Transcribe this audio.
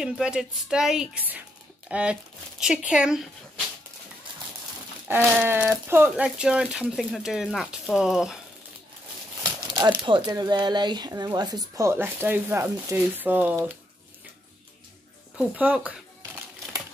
Breaded steaks, chicken, pork leg joint. I'm thinking of doing that for a pork dinner really, and then whatever's pork left over I'm do for pulled pork.